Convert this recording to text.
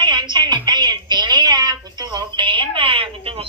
Yuav ntshai niam tais yawm txiv li, kuv tus vauv pem mas kuv tus vauv.